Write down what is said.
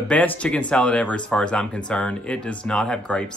The best chicken salad ever as far as I'm concerned. It does not have grapes.